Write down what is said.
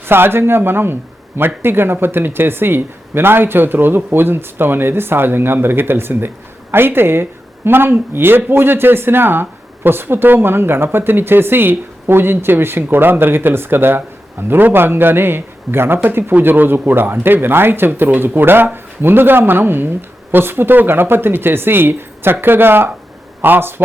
సహజంగా మనం మట్టి గణపతిని చేసి వినాయక చవితి రోజు పూజించటం అనేది సహజంగా అందరికీ తెలిసిందే. అయితే మనం ఏ పూజ చేసినా పసుపుతో మనం గణపతిని చేసి పూజించే విషయం కూడా అందరికీ తెలుసు కదా. అందులో భాగంగానే గణపతి పూజ రోజు కూడా, అంటే వినాయక చవితి రోజు కూడా ముందుగా మనం పసుపుతో గణపతిని చేసి చక్కగా ఆ